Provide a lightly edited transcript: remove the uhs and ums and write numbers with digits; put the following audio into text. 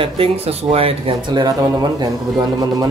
Setting sesuai dengan selera teman-teman dan kebutuhan teman-teman.